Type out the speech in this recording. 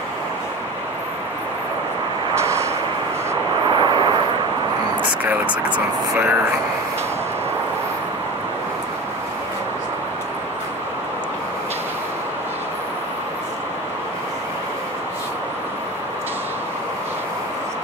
The sky looks like it's on fire.